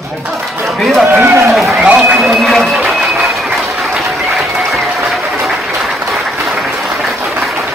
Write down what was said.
Weder drinnen noch draußen bei mir.